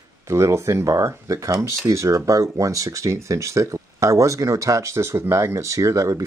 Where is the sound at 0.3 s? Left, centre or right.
Right.